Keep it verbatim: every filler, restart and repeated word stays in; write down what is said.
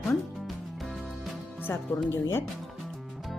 आपण साफ करून घेऊयात.